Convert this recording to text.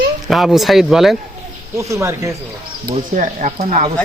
আবু সাইদ বলেন। প্রচুর মার খেয়েছো। বলছে এখন আবু।